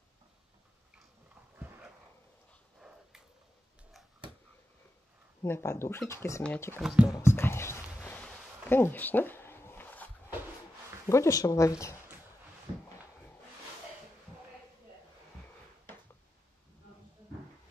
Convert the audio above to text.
На подушечке с мячиком здорово, конечно. Конечно. Будешь его ловить?